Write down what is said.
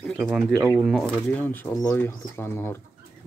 طبعا دي أول نقرة ليها، ان شاء الله إيه هتطلع النهاردة.